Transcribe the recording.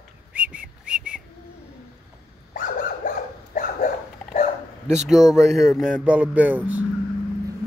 This girl right here, man, Bella Bells.